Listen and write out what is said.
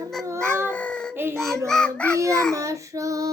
রব, এই রবি আমার সব।